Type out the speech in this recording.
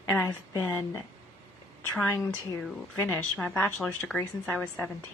And I've been trying to finish my bachelor's degree since I was 17.